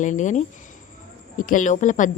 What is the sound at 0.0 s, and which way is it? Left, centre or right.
Speech, left.